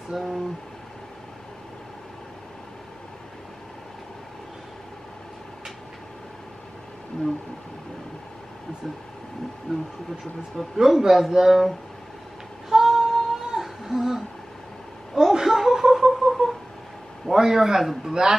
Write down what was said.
So. No, I said no Koopa Troopas, but Goombas though. Oh, Wario has a black.